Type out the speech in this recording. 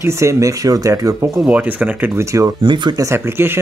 Say make sure that your Poco Watch is connected with your Mi Fitness application.